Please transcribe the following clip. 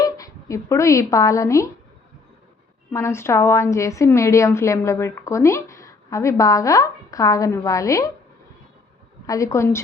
ఇప్పుడు ఈ పాలని మనం స్టవ్ ఆన్ చేసి మీడియం ఫ్లేమ్లో పెట్టుకొని అవి బాగా కాగనివ్వాలి. అది కొంచెం.